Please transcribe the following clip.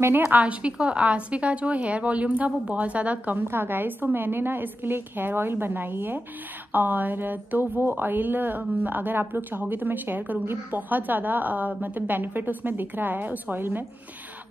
मैंने आशवी का जो हेयर वॉल्यूम था वो बहुत ज़्यादा कम था गाइस, तो मैंने ना इसके लिए एक हेयर ऑयल बनाई है और तो वो ऑयल अगर आप लोग चाहोगे तो मैं शेयर करूँगी। बहुत ज़्यादा मतलब बेनिफिट उसमें दिख रहा है उस ऑयल में।